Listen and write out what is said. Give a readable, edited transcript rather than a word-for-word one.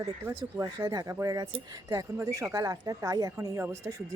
দেখতে পাচ্ছ কুয়াশায় ঢাকা পড়ে গেছে। তো এখন বাজে সকাল 8টা, তাই এখন এই অবস্থা। সূর্য।